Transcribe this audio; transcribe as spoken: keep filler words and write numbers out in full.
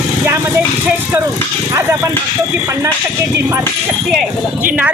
यामध्ये विशेष करून आज आपण बघतो की पन्नास टक्के जी मातृशक्ती आहे, जी नारी.